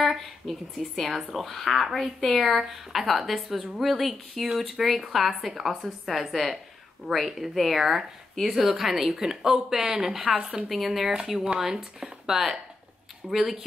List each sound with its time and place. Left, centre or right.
0.0 s a woman's voice: centre; by 10.6 s right
10.7 s a woman's voice: centre